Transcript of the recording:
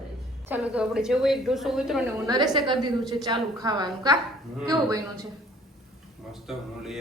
ચાલો, તો આપણે જેવો એક ઢોસો ઉતરો ને હું નરેશે કરી દીધું છે ચાલુ ખાવાનું. કા કેવું બન્યું છે? મસ્ત. હું લઈ.